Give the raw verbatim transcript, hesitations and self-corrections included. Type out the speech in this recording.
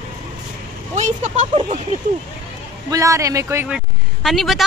वो इसका पापड़ पकड़, तू बुला रहे हैं मेरे को एक मिनट। हनी बता।